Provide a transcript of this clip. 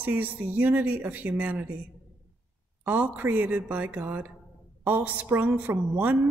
Sees the unity of humanity, all created by God, all sprung from one